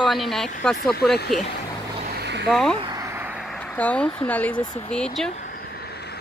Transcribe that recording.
Né, que passou por aqui, tá bom? Então, finalizo esse vídeo.